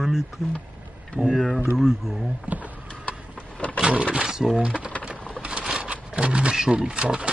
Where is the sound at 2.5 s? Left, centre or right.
Right.